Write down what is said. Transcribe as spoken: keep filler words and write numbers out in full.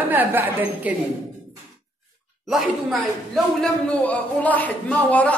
ما بعد الكلمة. لاحظوا معي، لو لم ألاحظ ما وراء.